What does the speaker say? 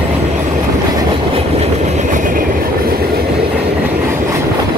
(no speech)